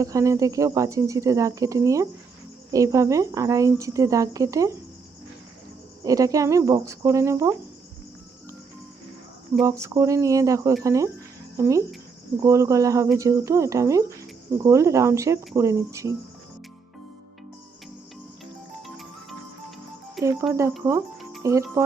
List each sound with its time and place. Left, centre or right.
0.0 s speech: centre
6.1 s speech: centre
9.6 s speech: centre
20.1 s speech: centre